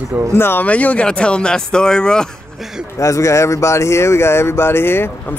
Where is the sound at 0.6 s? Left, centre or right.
Left.